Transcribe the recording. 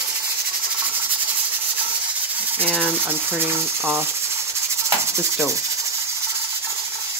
And I'm turning off the stove.